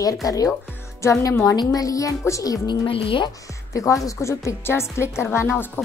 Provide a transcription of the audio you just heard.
Share कर रही हूँ जो हमने मॉर्निंग में लिए एंड कुछ इवनिंग में लिए, because उसको जो पिक्चर्स क्लिक करवाना उसको।